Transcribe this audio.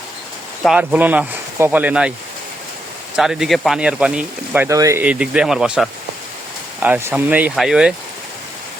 তার হলো না, কপালে নাই। চারিদিকে পানি আর পানি। By the way, এই দিক দিয়ে আমার বাসা, আর সামনেই হাইওয়ে।